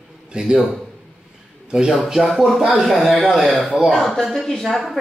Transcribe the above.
Entendeu? Então já cortar já, né, a galera? Falou, ó. Não, tanto que já.